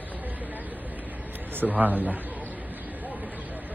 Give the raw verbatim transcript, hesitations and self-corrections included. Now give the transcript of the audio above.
सुभान अल्लाह।